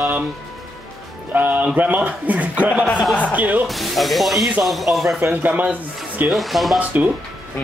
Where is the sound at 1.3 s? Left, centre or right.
Right.